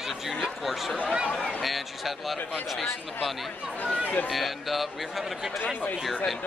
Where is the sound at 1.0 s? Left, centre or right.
Right.